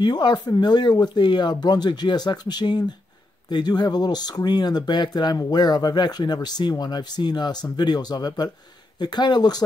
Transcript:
You are familiar with the Brunswick GSX machine. They do have a little screen on the back that I'm aware of. I've actually never seen one. I've seen some videos of it, but it kind of looks